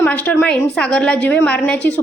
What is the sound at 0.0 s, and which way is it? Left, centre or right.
A woman's voice, centre.